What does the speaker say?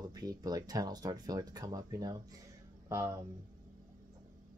The peak, but like 10, I'll start to feel like the come up, you know.